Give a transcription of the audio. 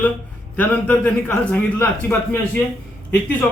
त्यानंतर त्यांनी काल सांगितलं, आजची बातमी अशी आहे, 31.